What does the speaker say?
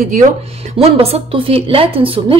الفيديو وانبسطتوا فيه لا تنسوا من.